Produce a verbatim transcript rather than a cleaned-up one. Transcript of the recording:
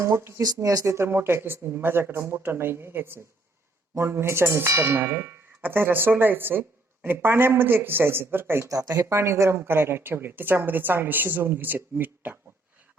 मोठी किसणी असली तर मोठ्या किसणी, माझ्याकडं मोठं नाही आहे हेच आहे, म्हणून ह्याच्यानेच करणार आहे. आता ह्याला सोलायचं आणि पाण्यामध्ये किसायचे बरं का इथं. आता हे पाणी गरम करायला ठेवले, त्याच्यामध्ये चांगले शिजवून घ्यायचे मीठ टाकून.